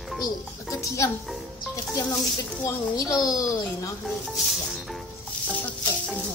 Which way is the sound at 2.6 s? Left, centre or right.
Left.